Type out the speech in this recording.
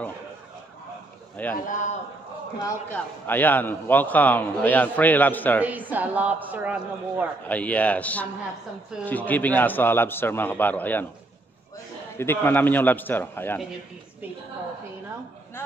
Ayan. Hello. Welcome. Ayan, welcome. Ayan, free lobster. Lisa, lobster on the wharf. Ah, yes. Come have some food. She's giving us a lobster, mga kabaro. Ayan. Titikman namin yung lobster. Ayan. Can you speak Filipino?